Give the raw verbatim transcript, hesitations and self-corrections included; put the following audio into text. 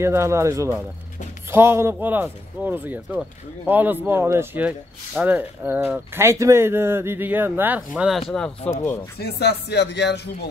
Narxlaringiz bo'ladi. Sog'inib qolasiz, to'g'risi gap, to'g'ri. Xolis bog'lanish kerak. Hali e, qaytmaydi deydigan narx mana shu narx hisoblanadi. Sensatsiya degani shu bo'ladi.